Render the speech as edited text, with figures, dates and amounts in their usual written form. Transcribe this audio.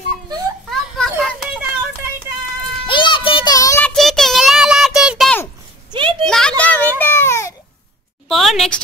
இப்போ நெக்ஸ்ட்.